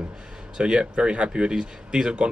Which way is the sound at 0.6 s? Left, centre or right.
Right.